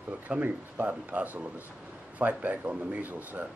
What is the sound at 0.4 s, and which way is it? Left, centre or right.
Speech, right.